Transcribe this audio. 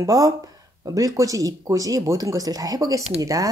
방법, 물꽂이, 잎꽂이 모든 것을 다 해보겠습니다.